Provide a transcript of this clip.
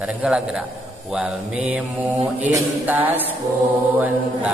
Sareng heula gerak. Wal mimu intaskun.